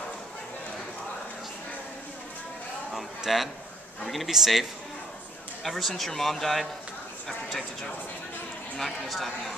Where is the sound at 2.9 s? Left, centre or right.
Centre.